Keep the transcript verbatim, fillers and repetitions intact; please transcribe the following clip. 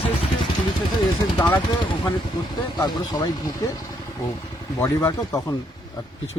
এসছে, পুলিশ এসে এসে দাঁড়াতে ওখানে করতে, তারপরে সবাই ঢুকে ও বডি বার করে, তখন আর কিছু।